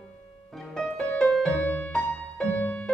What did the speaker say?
(no speech)